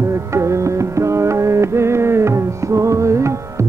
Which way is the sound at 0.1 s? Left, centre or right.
Right.